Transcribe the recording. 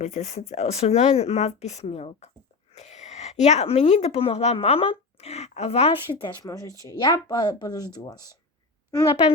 Основною надпись Milk. Мені допомогла мама, а ваші теж можуть. Я подожду вас. Ну, напевно.